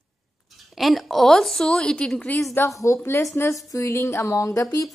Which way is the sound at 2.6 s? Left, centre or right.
Left.